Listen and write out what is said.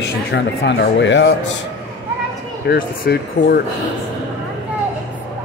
Trying to find our way out. Here's the food court.